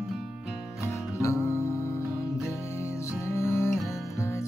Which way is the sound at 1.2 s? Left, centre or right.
Left.